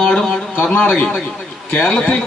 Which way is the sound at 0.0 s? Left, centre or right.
Left.